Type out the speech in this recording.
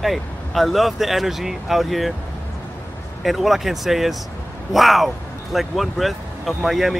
Hey, I love the energy out here, and all I can say is, wow! Like one breath of Miami.